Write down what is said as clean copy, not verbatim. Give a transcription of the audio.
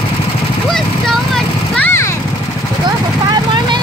It was so much fun. We're going for 5 more minutes.